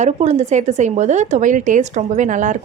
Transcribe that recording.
கருப்பு உளுந்து சேர்த்து செய்யும்போது துவையல் டேஸ்ட் ரொம்பவே நல்லாயிருக்கும்.